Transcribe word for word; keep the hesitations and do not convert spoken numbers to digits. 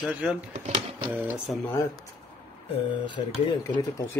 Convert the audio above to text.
شغل آه، سماعات آه، خارجية، إمكانية التوصيل.